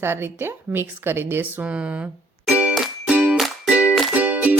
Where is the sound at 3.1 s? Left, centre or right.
Right.